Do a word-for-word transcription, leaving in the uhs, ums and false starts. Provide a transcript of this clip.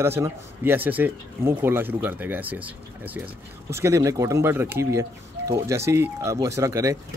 तरह से ना ये ऐसे ऐसे मुंह खोलना शुरू कर देगा, ऐसे ऐसे ऐसे ऐसे। उसके लिए हमने कॉटन बड रखी हुई है, तो जैसे ही वो इस तरह करे।